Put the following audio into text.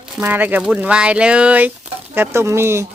มาแล้วก็วุ่นวายเลย กับต้มหมี่